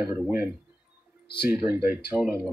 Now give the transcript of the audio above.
Never to win Sebring, Daytona,